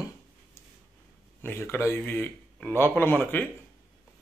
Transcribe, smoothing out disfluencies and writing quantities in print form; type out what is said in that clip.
మీకు ఇక్కడ ఇవి లోపల మనకి.